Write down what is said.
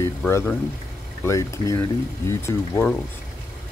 Brethren, Blade Community, YouTube Worlds.